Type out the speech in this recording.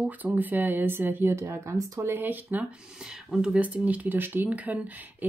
So ungefähr, er ist ja hier der ganz tolle Hecht, ne? Und du wirst ihm nicht widerstehen können.